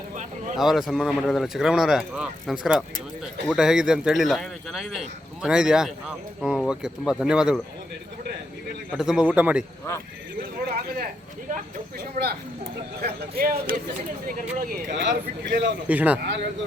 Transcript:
ಅವರ ಸನ್ಮಾನ ಮಾಡಿರೋದಲ್ಲ. ಚಿಕ್ಕರಾಮಣ್ಣವರೇ, ನಮಸ್ಕಾರ. ಊಟ ಹೇಗಿದೆ ಅಂತ ಹೇಳಿಲ್ಲ. ಚೆನ್ನಾಗಿದೆ. ಚೆನ್ನಾಗಿದೆಯಾ? ಹ್ಞೂ, ಓಕೆ, ತುಂಬ ಧನ್ಯವಾದಗಳು. ಹೊಟ್ಟೆ ತುಂಬ ಊಟ ಮಾಡಿ. ಈಶಣ.